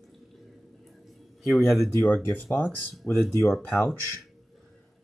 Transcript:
Here we have the Dior gift box with a Dior pouch.